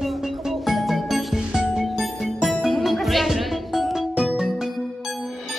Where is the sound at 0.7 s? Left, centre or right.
Centre.